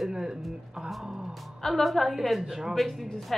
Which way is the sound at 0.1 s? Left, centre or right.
Centre.